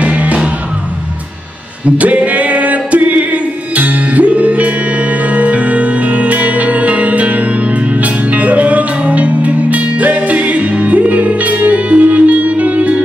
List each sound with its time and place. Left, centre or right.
0.0 s music: right
1.9 s music: right